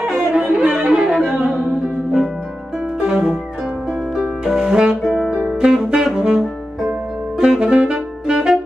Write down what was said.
When I'm alone.